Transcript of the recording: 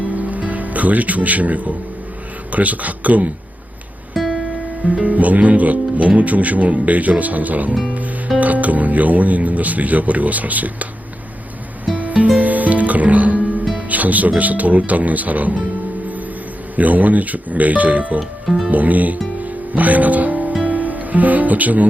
그것이 중심이고, 그래서 가끔 먹는 것, 몸을 중심으로 메이저로 산 사람은 가끔은 영혼이 있는 것을 잊어버리고 살 수 있다. 그러나 산속에서 돌을 닦는 사람은 영혼이 메이저이고 몸이 마이너다. 어쩌면.